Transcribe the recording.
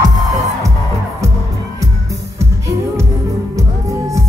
There's nothing for me here where the world is.